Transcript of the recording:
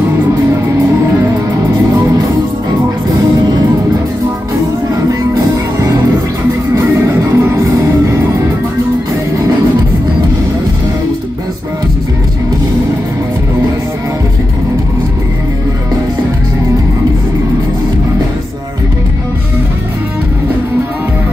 Was the best ride. She said that she really wanna come out to the west side. If she come up, she can hit me with her best side. She can be my missus, give me kisses on my best side.